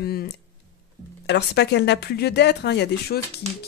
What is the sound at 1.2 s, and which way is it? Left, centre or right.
Speech, left.